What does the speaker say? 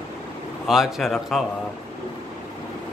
अच्छा रखा हुआ।